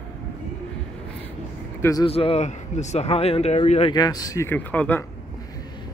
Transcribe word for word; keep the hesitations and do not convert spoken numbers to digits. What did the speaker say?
This is a this is a high-end area, I guess you can call that.